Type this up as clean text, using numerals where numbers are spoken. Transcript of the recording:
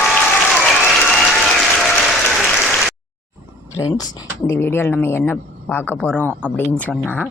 friends, இந்த வீடியோவில் நம்ம என்ன பார்க்க போகிறோம் அப்படின்னு சொன்னால்,